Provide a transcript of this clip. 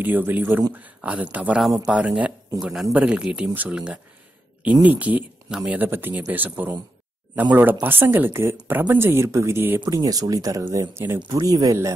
Video வெளிவரும், அதை தவறாம பாருங்க. உங்க நண்பர்கள்கிட்டையும் சொல்லுங்க. இன்னைக்கு நம்ம எதை பத்திங்க பேச போறோம்? நம்மளோட பசங்களுக்கு பிரபஞ்ச ஈர்ப்பு விதியை எப்படிங்க சொல்லி தர்றது? எனக்கு புரியவே இல்லை.